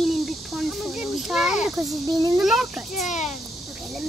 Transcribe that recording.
In Big Pond for a long time because he's been in the market. Okay, let me.